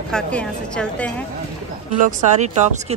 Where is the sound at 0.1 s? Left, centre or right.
Centre.